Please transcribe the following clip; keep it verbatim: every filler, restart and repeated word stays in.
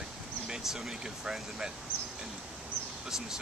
We made so many good friends and met and listened to so